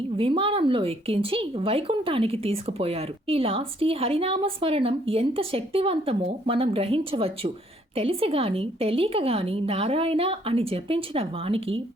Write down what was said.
విమానంలో ఎక్కించి వైకుంఠానికి తీసుకుపోయారు. ఇలా శ్రీ హరినామ స్మరణం ఎంత శక్తివంతమో మనం గ్రహించవచ్చు. తెలిసి గాని తెలియక గాని నారాయణ అని జపించిన వానికి.